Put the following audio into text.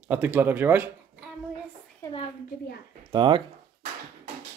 A ty, Klara, wzięłaś? A mój jest chyba w drzwiach. Tak.